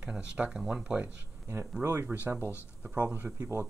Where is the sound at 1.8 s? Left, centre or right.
Right.